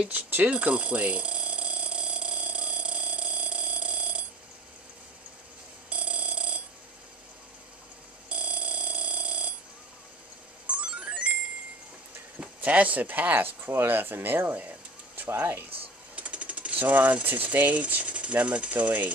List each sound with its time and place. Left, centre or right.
0.1 s speech: right
0.5 s alarm: right
5.9 s alarm: right
8.3 s alarm clock: right
10.7 s music: right
12.6 s speech: right
13.6 s speech: right
13.8 s speech: right
15.2 s speech: right
16.2 s speech: right